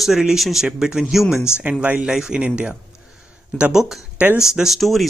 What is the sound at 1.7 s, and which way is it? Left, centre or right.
Speech, right.